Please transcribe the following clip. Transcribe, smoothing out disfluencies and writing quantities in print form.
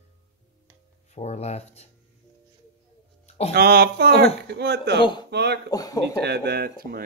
4 left. Oh, fuck! What the fuck? I need to add that to my